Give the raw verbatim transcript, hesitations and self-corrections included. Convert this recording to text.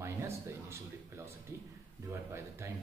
Minus the initial velocity divided by the time.